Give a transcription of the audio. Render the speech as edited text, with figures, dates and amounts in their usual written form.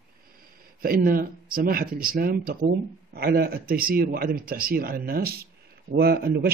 فإن سماحة الإسلام تقوم على التيسير وعدم التعسير على الناس، وأن.